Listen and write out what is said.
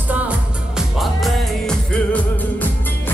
Staan, waar blijf je?